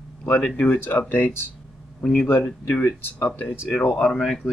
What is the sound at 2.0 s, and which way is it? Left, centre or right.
Speech, centre.